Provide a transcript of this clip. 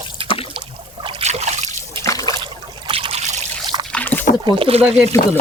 পোস্তটা একটু তোলো।